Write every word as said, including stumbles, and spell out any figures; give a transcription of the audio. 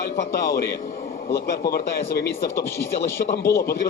Альфа Таурі. Леклер повертає собі місце в топ шість, але що там було? Потрібно.